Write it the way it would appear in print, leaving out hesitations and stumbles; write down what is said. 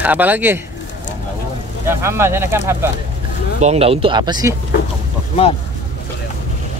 Apalagi? Ya Muhammad, ini kam habba? Bawang daun tuh apa sih? Man.